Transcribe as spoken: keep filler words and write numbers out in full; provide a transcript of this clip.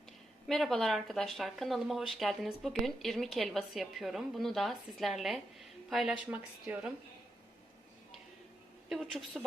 Merhabalar arkadaşlar, kanalıma hoş geldiniz. Bugün irmik helvası yapıyorum. Bunu da sizlerle paylaşmak istiyorum. Bir buçuk su